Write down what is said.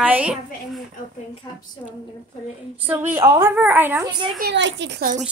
I have it in an open cup, so I'm going to put it in. So we all have our items. Can I like to close?